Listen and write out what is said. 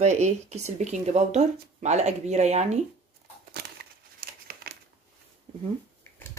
بقى إيه كيس ال baking powder، معلقه كبيرة يعني.